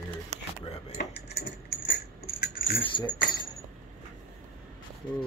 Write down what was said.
Here, you grab a D6.